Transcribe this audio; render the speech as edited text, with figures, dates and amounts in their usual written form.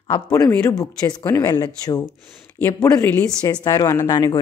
అప్పుడు మీరు బుక్ చేసుకొని వెళ్ళొచ్చు. ఎప్పుడు రిలీజ్ చేస్తారు అన్న దాని.